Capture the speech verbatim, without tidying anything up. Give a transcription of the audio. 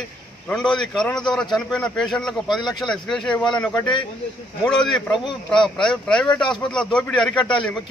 రెండోది, కరోనా ద్వారా చనిపోయిన పేషెంట్లకు పది లక్షల ఎక్స్గ్రేషియా ఇవ్వాలని ఒకటి. మూడోది, ప్రభు ప్రైవేట్ ఆసుపత్రుల దోపిడీ అరికట్టాలి. ముఖ్య.